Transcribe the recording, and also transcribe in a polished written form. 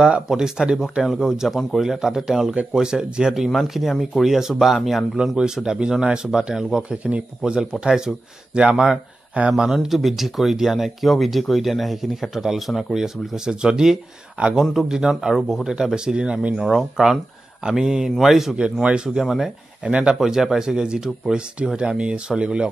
প্ৰতিষ্ঠা দিৱস তেওঁলোকে উদযাপন কৰিলে। তাতে তেওঁলোকে কৈছে, যিহেতু ইমানখিনি আমি কৰি আছোঁ বা আমি আন্দোলন কৰিছোঁ, দাবী জনাইছোঁ বা তেওঁলোকক সেইখিনি প্ৰপ'জেল পঠাইছোঁ যে আমাৰ মাননিটো বৃদ্ধি কৰি দিয়া নাই, কিয় বৃদ্ধি কৰি দিয়া নাই, সেইখিনি ক্ষেত্ৰত আলোচনা কৰি আছোঁ বুলি কৈছে। যদি আগন্তুক দিনত আৰু বহুত এটা বেছি দিন আমি নৰওঁ, কাৰণ আমি নোৱাৰিছোগৈ মানে এনে এটা পৰ্যায় পাইছোগৈ যিটো পৰিস্থিতিৰ সৈতে আমি চলিবলৈ।